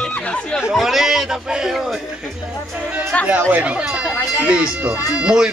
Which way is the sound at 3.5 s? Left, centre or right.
Centre.